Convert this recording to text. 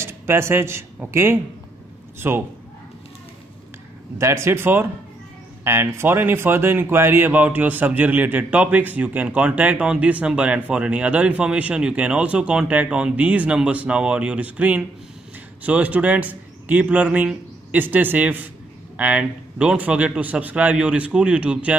Passage. Okay, so that's it for, and for any further inquiry about your subject related topics, you can contact on this number, and for any other information you can also contact on these numbers now on your screen. So students, keep learning, stay safe, and don't forget to subscribe your school YouTube channel.